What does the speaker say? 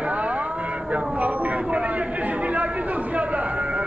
Αφού σου το λέγε κλείσει φυλακή το φιάτα.